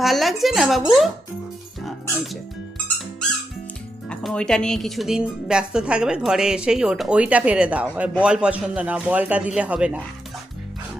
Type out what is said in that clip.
ভাল লাগছে না বাবু? ওই যে। এখন ওইটা নিয়ে কিছুদিন ব্যস্ত থাকবে, ঘরে এসেই ওইটা পেরে দাও। বল পছন্দ না, বলটা দিলে হবে না।